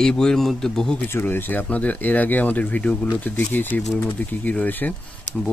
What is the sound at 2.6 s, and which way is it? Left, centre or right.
Speech, left.